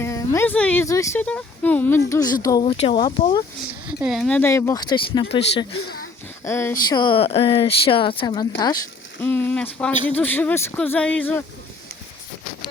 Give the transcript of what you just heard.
Ми залізли сюди. Ну, ми дуже довго тілапали. Не дай Бог хтось напише, що це монтаж. Насправді дуже високо залізли.